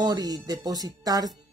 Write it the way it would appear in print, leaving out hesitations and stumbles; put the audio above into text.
Y depositar.